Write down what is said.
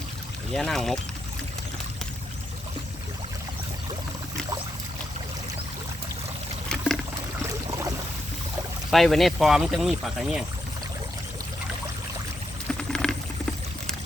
ยานั่งมก ใส่ไว้ในทอมันจะมีปากกระเนียง